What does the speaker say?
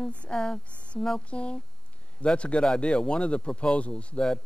Of smoking. That's a good idea. One of the proposals that